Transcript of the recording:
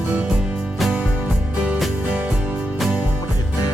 Monคนอื่นแต้